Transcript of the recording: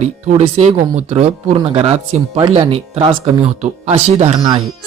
थोडेसे गोमूत्र पूर्ण घरात शिंपडल्याने त्रास कमी होतो अशी धारणा आहे.